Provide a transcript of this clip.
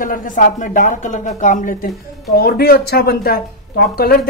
Colour के साथ में डार्क कलर का काम लेते हैं तो और भी अच्छा बनता है। तो आप कलर।